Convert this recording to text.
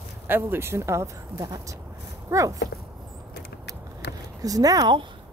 evolution of that growth. Because now